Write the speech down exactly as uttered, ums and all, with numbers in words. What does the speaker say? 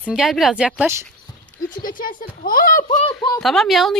Gel biraz yaklaş. Üçü geçerse hop hop hop. Tamam ya, onu.